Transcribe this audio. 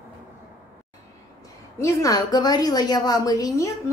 Не знаю, говорила я вам или нет, но